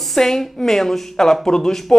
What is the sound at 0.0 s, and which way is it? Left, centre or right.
A woman's voice, centre.